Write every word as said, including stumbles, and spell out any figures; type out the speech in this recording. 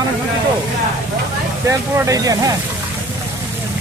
মানুষ তো তেল পুরোটাই দেন। হ্যাঁ।